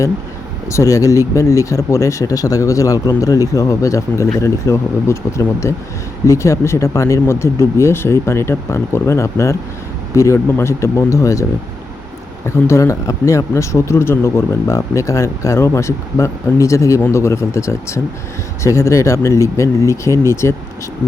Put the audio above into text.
Sorry, আগে লিখবেন, লিখার পরে সেটা সাদা কাগজে লাল কলম দ্বারা লিখলেও হবে, জাফরান কালি দ্বারা লিখলেও হবে, ভূর্জপত্রের মধ্যে লিখে আপনি সেটা পানির মধ্যে ডুবিয়ে সেই পানিটা পান করবেন, আপনার পিরিয়ড বা মাসিকটা বন্ধ হয়ে যাবে। এখন ধরেন আপনি আপনার শত্রুর জন্য করবেন বা আপনি কারো মাসিক বা নিজে থেকেই বন্ধ করে ফেলতে চাচ্ছেন, সেক্ষেত্রে এটা আপনি লিখবেন, লিখে নিচে।